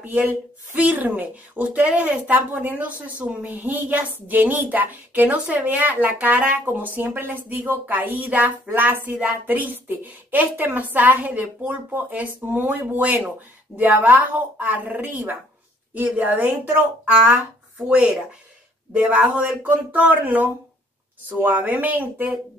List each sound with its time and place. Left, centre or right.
0.0 s speech: right
17.8 s speech: centre